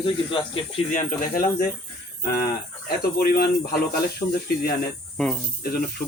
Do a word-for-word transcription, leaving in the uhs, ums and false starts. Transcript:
কিন্তু আজকে ফ্রিজিয়ানটা দেখালাম যে আহ, এত পরিমাণ ভালো কালেকশন যে ফ্রিজিয়ানের, হুম। এজন্য।